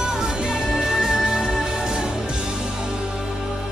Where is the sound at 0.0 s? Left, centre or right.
Centre.